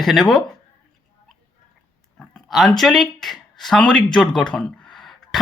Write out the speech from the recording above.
দেখে নেব। আঞ্চলিক সামরিক জোট গঠন।